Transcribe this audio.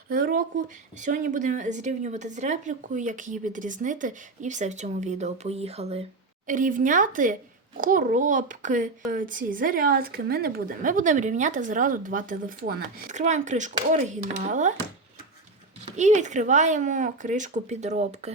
Року. Сьогодні будемо зрівнювати з реплікою, як її відрізнити, і все в цьому відео. Поїхали. Рівняти коробки, ці зарядки ми не будемо. Ми будемо рівняти зразу два телефона. Відкриваємо кришку оригінала і відкриваємо кришку підробки.